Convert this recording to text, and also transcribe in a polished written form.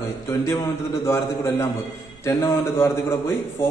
പോയി, 20 mmന്റെ ദ്വാരത്തിൽ കൂടെ എല്ലാം പോയി, 10 mmന്റെ ദ്വാരത്തിൽ കൂടെ പോയി, 4.